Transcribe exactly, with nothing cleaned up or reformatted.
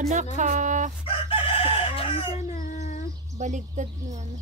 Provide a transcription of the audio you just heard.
Naka. Saan ka na? Baligtad na.